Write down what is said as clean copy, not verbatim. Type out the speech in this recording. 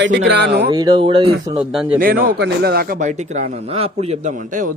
బయటికి రాను. వీడియో కూడా తీస్తుండ వద్దని చెప్పి. నేను ఒక నెల దాకా బయటికి రానన్నా, అప్పుడు చెప్దామంటే.